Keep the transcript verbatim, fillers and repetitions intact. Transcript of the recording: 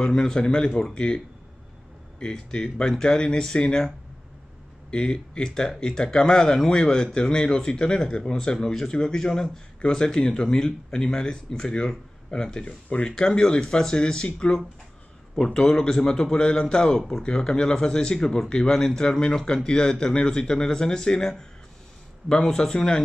Haber menos animales porque este, va a entrar en escena eh, esta, esta camada nueva de terneros y terneras, que pueden ser novillos y vaquillonas, que va a ser quinientos mil animales inferior al anterior. Por el cambio de fase de ciclo, por todo lo que se mató por adelantado, porque va a cambiar la fase de ciclo, porque van a entrar menos cantidad de terneros y terneras en escena, vamos hace un año.